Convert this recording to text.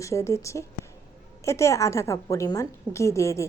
বসিয়ে দিচ্ছি। এতে আধা কাপ পরিমাণ ঘি দিয়ে দিচ্ছি।